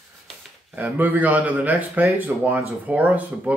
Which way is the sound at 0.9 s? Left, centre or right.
Right.